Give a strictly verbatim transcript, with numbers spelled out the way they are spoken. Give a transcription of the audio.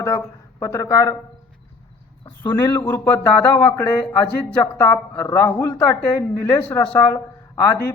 पत्रकार सुनील उर्फ दादा वाकडे, अजित जगताप, राहुल ताटे, निलेश रसाळ आदी.